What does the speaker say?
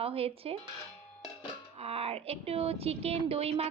হয়েছে। আর একটু চিকেন দই।